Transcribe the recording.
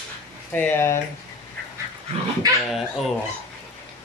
Ayan. Ayan. Oh.